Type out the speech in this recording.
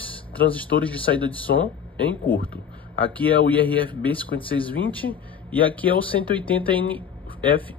Transistores de saída de som em curto. Aqui é o IRFB 5620 e aqui é o 180NF.